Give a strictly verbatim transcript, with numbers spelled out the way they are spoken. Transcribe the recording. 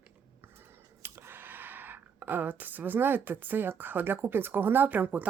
Е, Ви знаєте, це як для Куп'янського напрямку.